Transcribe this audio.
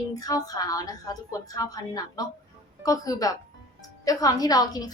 ข้าวขาวนะคะ ทุกคนข้าวพันธุ์หนักเนาะ ก็คือแบบ ด้วยความที่เรากิน